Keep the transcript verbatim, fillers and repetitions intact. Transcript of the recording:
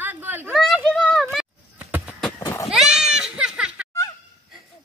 गोल।